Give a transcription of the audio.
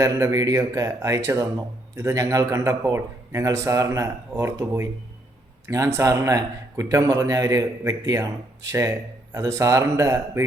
Video ഒക്കെ അയച്ചു തന്നു. ഇത് ഞങ്ങൾ കണ്ടപ്പോൾ ഞങ്ങൾ സാറിനെ ഓർത്തുപോയി. ഞാൻ സാറിനെ കുറ്റം പറഞ്ഞ ഒരു വ്യക്തിയാണ്. പക്ഷേ അത് സാറിന്റെ.